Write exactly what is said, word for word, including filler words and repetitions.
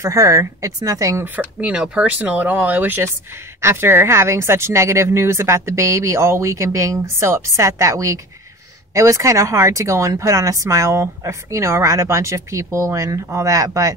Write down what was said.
For her. It's nothing for, you know, personal at all. It was just after having such negative news about the baby all week and being so upset that week, it was kind of hard to go and put on a smile, you know, around a bunch of people and all that. But